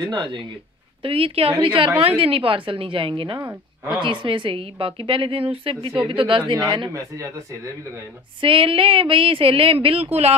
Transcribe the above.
दिन आ जाएंगे। तो ईद के आखिरी 4-5 दिन ही पार्सल नहीं जाएंगे ना, 25वें से ही, बाकी पहले दिन उससे भी तो अभी तो 10 दिन है ना। मैसेज आता सेलें भी लगाए ना। सेलें भाई, सेलें बिल्कुल।